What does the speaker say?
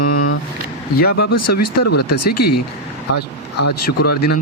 याबाबत सविस्तर वृत्त असे की आज शुक्रवार दिनांक.